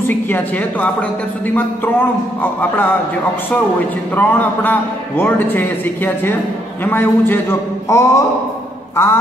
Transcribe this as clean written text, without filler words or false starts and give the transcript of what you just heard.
શીખ્યા છે? તો આપણે અત્યાર સુધીમાં ત્રણ આપણા જે અક્ષર હોય છે, ત્રણ આપણા વર્ડ છે એ શીખ્યા છે. એમાં એવું છે, જો અ, આ.